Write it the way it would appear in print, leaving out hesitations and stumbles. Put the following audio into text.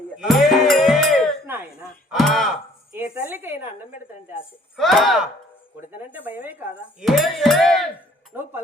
నాయనా, ఏ తల్లికైనా అన్నం పెడతానంటే ఆశ, కొడతానంటే భయమే కాదా? నువ్వు.